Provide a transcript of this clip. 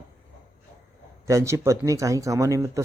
त्यांची पत्नी काही कामानिमित्त.